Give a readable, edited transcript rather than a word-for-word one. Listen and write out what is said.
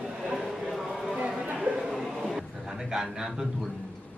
สถานการณ์น้ำต้นทุน